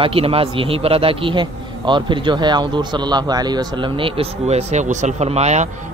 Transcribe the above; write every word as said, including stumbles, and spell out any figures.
की नमाज़ यहीं पर अदा की है। और फिर जो है हुज़ूर सल्लल्लाहु अलैहि वसल्लम ने इस कुएँ से गुस्ल फरमाया।